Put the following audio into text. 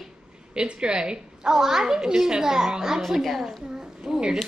It's gray. Oh, I can use that. I can use that. Here, just.